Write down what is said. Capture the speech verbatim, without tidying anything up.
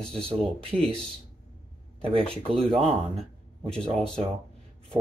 This is just a little piece that we actually glued on, which is also